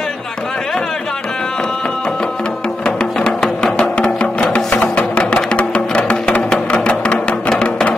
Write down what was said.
(no speech)